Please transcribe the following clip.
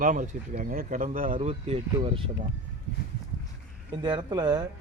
பராமரிச்சுட்டு இருக்காங்க கடந்த 68 வருஷமாக. இந்த இடத்துல.